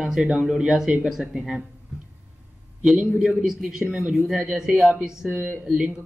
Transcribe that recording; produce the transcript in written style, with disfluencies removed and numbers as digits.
से डाउनलोड या सेव कर सकते हैं। ये लिंक वीडियो की डिस्क्रिप्शन में मौजूद है। जैसे ही आप इस लिंक